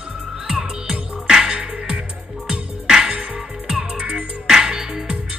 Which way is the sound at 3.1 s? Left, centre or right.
Right.